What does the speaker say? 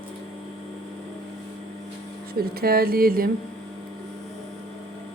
Şöyle terleyelim.